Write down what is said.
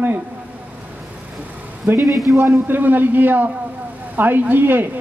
വെടിവെക്കുവാൻ ഉത്തരവ് നൽകിയ IGയെ.